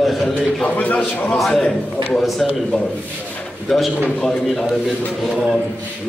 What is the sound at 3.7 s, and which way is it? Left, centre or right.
Speech, centre.